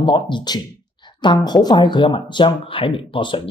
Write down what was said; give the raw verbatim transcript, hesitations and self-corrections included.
絡熱傳，但好快佢嘅文章喺微博上。